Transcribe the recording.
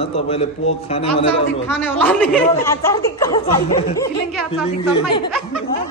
तपाईँले पोक खाने भनेर खाने होला नि। अचार दिक्क। फिलिङ्गे अचार।